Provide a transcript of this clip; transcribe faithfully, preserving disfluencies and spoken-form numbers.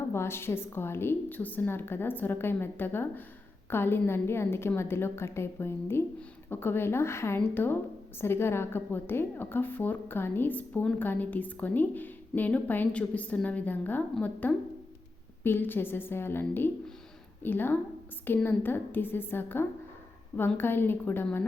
Wash చేసుకోవాలి. చూస్తున్నారు కదా, సొరకాయ మెత్తగా కాలిందండి, అందుకే మధ్యలో కట్ అయిపోయింది. ఒకవేళ హ్యాండ్తో సరిగా రాకపోతే ఒక ఫోర్క్ కానీ స్పూన్ కానీ తీసుకొని నేను పైన చూపిస్తున్న విధంగా మొత్తం పీల్ చేసేసేయాలండి. ఇలా స్కిన్ అంతా తీసేసాక వంకాయల్ని కూడా మనం.